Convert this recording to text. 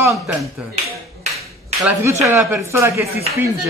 Content. La fiducia nella persona che si spinge.